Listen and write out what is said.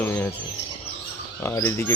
জমে আছে। আর এদিকে।